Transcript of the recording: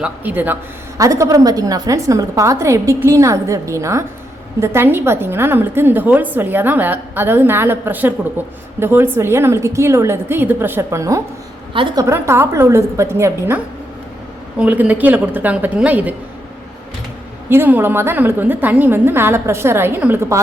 இதுதான். அதுக்கப்புறம் பார்த்தீங்கன்னா ஃப்ரெண்ட்ஸ், நம்மளுக்கு பாத்திரம் எப்படி க்ளீன் ஆகுது அப்படின்னா, இந்த தண்ணி பார்த்தீங்கன்னா நம்மளுக்கு இந்த ஹோல்ஸ் வழியாக தான் அதாவது மேலே ப்ரெஷர் கொடுக்கும். இந்த ஹோல்ஸ் வழியாக நம்மளுக்கு கீழே உள்ளதுக்கு இது ப்ரெஷர் பண்ணும். அதுக்கப்புறம் டாப்பில் உள்ளதுக்கு பார்த்தீங்க அப்படின்னா உங்களுக்கு இந்த கீழே கொடுத்துருக்காங்க பார்த்தீங்களா, இது மூலமாக தான் நம்மளுக்கு வந்து தண்ணி வந்து மேலே ப்ரெஷர் ஆகி நம்மளுக்கு.